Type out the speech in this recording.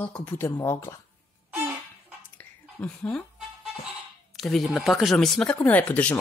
Koliko bude mogla. Da vidimo, pokažemo mi svima kako mi lepo držimo.